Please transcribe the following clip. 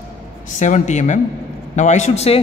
70 mm. Now I should say